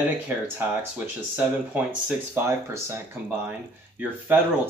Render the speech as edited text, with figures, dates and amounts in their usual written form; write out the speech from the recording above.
Medicare tax, which is 7.65% combined, your federal